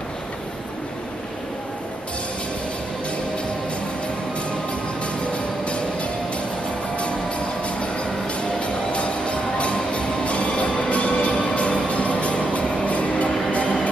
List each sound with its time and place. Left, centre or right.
5.3 s music: left